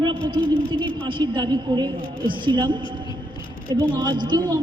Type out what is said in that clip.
আমরা প্রথম দিন থেকেই ফাঁসির দাবি করে এসেছিলাম এবং আজকেও।